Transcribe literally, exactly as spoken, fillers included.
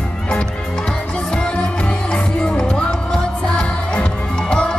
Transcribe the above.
I just wanna kiss you one more time. All